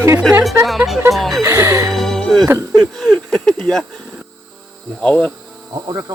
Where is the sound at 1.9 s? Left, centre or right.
Centre.